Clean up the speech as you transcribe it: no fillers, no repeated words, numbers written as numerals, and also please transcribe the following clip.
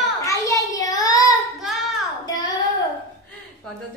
అయ్యయ్యో. Go.